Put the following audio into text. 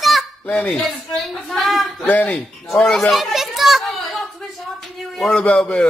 Lenny. Lenny, what about? What about?